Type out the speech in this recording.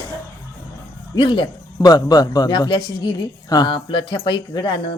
इरल्यात. बर बर बर मी आपली अशीच गेली. आपलं ठेपा इकडे आणि.